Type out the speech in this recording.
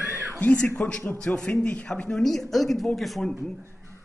Diese Konstruktion, finde ich, habe ich noch nie irgendwo gefunden.